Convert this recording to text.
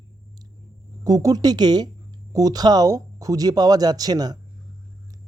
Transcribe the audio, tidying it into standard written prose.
কুকুরটিকে কোথাও খুঁজে পাওয়া যাচ্ছে না।